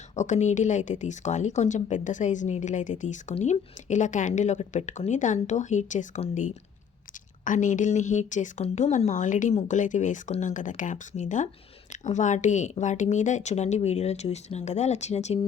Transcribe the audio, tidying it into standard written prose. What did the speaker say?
ఒక నీడిల్ అయితే తీసుకోవాలి. కొంచెం పెద్ద సైజు నీడిల్ అయితే తీసుకుని ఇలా క్యాండిల్ ఒకటి పెట్టుకుని దాంతో హీట్ చేసుకోండి. ఆ నీడిల్ని హీట్ చేసుకుంటూ మనం ఆల్రెడీ ముగ్గులు అయితే వేసుకున్నాం కదా క్యాప్స్ మీద, వాటి మీద చూడండి వీడియోలో చూస్తున్నాం కదా, అలా చిన్న చిన్న.